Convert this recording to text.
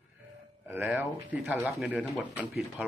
แล้วที่ท่านรับเงินเดือนทั้งหมดมันผิดพ.